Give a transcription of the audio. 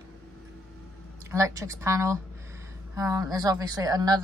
Electrics panel. There's obviously another